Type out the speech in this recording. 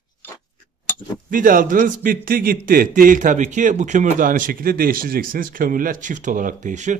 Vida aldınız, bitti gitti. Değil tabii ki. Bu kömür de aynı şekilde değiştireceksiniz. Kömürler çift olarak değişir.